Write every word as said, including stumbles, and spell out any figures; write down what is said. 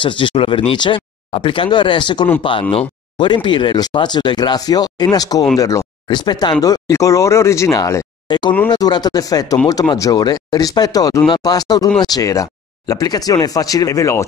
Esserci sulla vernice? Applicando R S con un panno, puoi riempire lo spazio del graffio e nasconderlo, rispettando il colore originale e con una durata d'effetto molto maggiore rispetto ad una pasta o ad una cera. L'applicazione è facile e veloce.